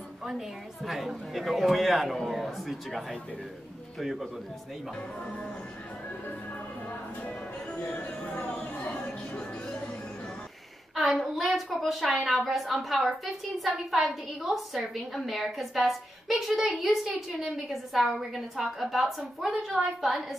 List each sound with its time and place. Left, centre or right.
0.8 s a woman's voice: centre
4.0 s a woman's voice: centre
8.5 s a sound: left
11.1 s a woman's voice: centre